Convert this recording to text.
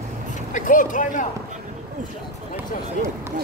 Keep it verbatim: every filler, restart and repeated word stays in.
I call timeout. Good.